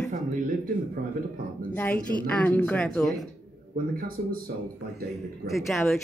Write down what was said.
Family lived in the private apartments Lady Anne Greville. When the castle was sold by David Greville. The Dowager.